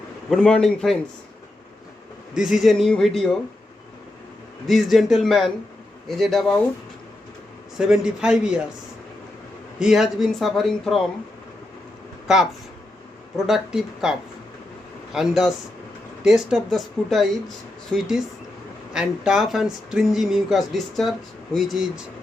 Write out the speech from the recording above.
Good morning, friends. This is a new video. This gentleman aged about 75 years. He has been suffering from cough, productive cough, and the taste of the sputa is sweetish and tough and stringy mucus discharge, which is